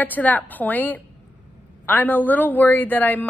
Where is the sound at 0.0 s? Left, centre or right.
Left.